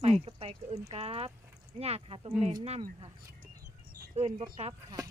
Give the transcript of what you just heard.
ไปก็ไปก็เอิ้นกลับ ยากค่ะ ต้องแล่นนำค่ะ เอิ้นบ่กลับค่ะ